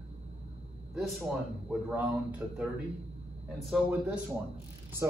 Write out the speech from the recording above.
This one would round to 30, and so would this one. So